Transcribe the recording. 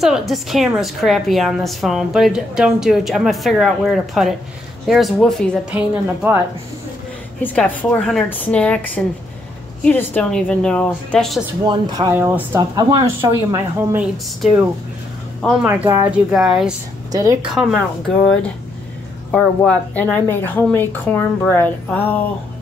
So this camera's crappy on this phone, but don't do it. I'm gonna figure out where to put it. There's Woofie, the pain in the butt. He's got 400 snacks and you just don't even know. That's just one pile of stuff. I want to show you my homemade stew. Oh my God, you guys. Did it come out good or what? And I made homemade cornbread. Oh.